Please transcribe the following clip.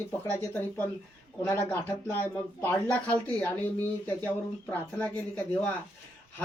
पकडायचे तरी पण कोणाला गाठत नाही. मग पाडला खालती आणि मी त्याच्यावरून प्रार्थना केली का देवा, हा.